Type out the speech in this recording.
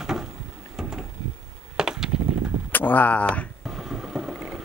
Ah.